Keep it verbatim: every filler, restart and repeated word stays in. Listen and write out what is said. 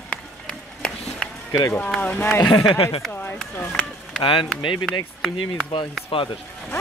Gregor. Wow, nice. I saw, I saw. And maybe next to him is his father.